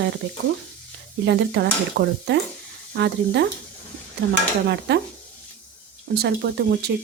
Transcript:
ಇರಬೇಕು, ಇಲ್ಲಾಂದರೆ ತಳ ಹಿಡ್ಕೊಳ್ಳುತ್ತೆ. ಆದ್ದರಿಂದ ಈ ಥರ ಮಾಡ್ತಾ ಮಾಡ್ತಾ ಒಂದು ಸ್ವಲ್ಪ ಹೊತ್ತು ಮುಚ್ಚಿಟ್ಟು.